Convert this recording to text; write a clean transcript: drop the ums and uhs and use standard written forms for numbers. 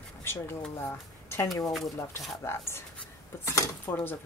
I'm sure a little 10-year-old would love to have that. Put some photos of